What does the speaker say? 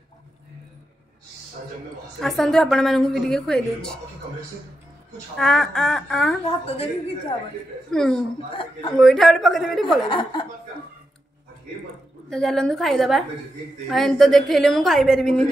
ଆସନ୍ତୁ, ଆପଣମାନଙ୍କୁ ବି ଟିକେ ଖୁଆଇ ଦଉଛି। ଆ ଆ ଆ। ହାତ ଦେଖିକି କିଛି ହବନି। ଗୋଇଠା ଗୋଟେ ପକେଇଦେବି, ପଳେଇବି। ତ ଚାଲନ୍ତୁ ଖାଇଦେବା। ଆଉ ଏମିତି ତ ଦେଖେଇଲେ ମୁଁ ଖାଇପାରିବିନି।